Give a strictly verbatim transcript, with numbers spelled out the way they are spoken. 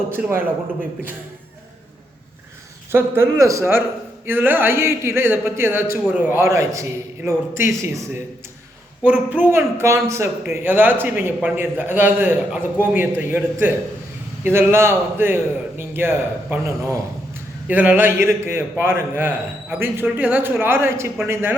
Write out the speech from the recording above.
வச்சிருவாங்களா கொண்டு போய் பின்ன? சார் தெரில சார். இதில் ஐஐடியில் இதை பற்றி ஏதாச்சும் ஒரு ஆராய்ச்சி இல்லை ஒரு தீசிஸு, ஒரு ப்ரூவன் கான்செப்ட் ஏதாச்சும் இவங்க பண்ணியிருந்தா, அதாவது அந்த கோமியத்தை எடுத்து இதெல்லாம் வந்து நீங்கள் பண்ணணும், இதிலெல்லாம் இருக்குது பாருங்கள் அப்படின்னு சொல்லிட்டு ஏதாச்சும் ஒரு ஆராய்ச்சி பண்ணியிருந்தாங்கன்னா.